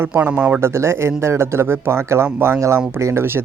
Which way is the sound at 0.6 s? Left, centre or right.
Right.